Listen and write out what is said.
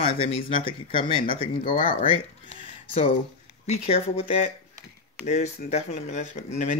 That means nothing can come in, nothing can go out, right? So be careful with that. There's definitely